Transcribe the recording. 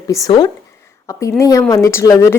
Episode. അപ്പോൾ ഇന്ന് ഞാൻ വന്നിട്ടുള്ളത് ഒരു